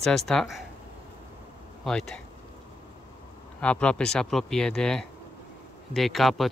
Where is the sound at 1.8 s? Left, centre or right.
Centre.